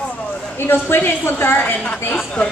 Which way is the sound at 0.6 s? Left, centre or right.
Left.